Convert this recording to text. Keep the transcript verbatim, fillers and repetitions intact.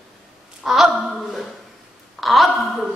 عظم، عظم.